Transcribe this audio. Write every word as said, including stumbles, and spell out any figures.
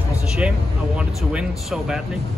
It was a shame. I wanted to win so badly.